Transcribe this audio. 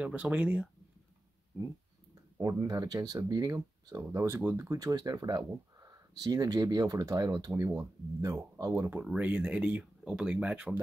WrestleMania. Orton had a chance of beating him, so that was a good choice there for that one. Cena and JBL for the title at 21. No, I would have put Rey and Eddie opening match from